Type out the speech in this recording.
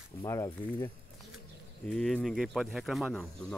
Uma maravilha. E ninguém pode reclamar não do